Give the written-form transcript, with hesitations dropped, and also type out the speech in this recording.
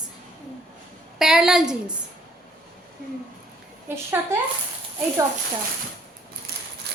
Parallel jeans, এর সাথে এই টপসটা।